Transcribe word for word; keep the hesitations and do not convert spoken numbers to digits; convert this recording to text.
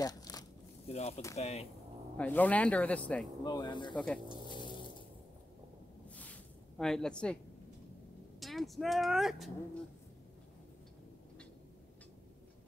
Yeah. Get it off with a bang. All right, lowlander or this thing? Lowlander. Okay. All right, let's see. Sand snake!